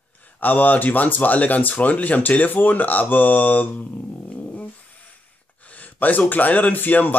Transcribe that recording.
Aber die waren zwar alle ganz freundlich am Telefon, aber bei so kleineren Firmen